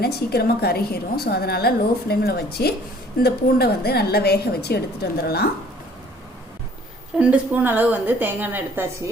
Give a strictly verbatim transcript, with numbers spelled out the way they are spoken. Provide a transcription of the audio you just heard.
சீக்கிரமாக கருகிரும். ஸோ அதனால் லோ ஃப்ளேமில் வச்சு இந்த பூண்டை வந்து நல்லா வேக வச்சு எடுத்துகிட்டு வந்துடலாம். ரெண்டு ஸ்பூன் அளவு வந்து தேங்காய் எண்ணெய் எடுத்தாச்சு.